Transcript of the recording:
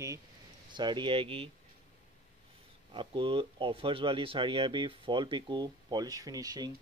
साड़ी आएगी आपको ऑफर्स वाली साड़ियाँ भी, fall Piku, polish finishing.